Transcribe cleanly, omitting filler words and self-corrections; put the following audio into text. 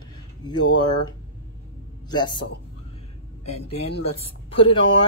your vessel. And then let's put it on.